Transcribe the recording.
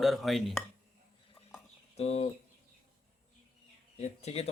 হয়নি। তো এর থেকে।